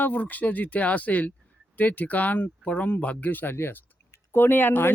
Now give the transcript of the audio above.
वृक्ष जिथे असेल ते ठिकाण परम भाग्यशाली असतं. कोणी आणले?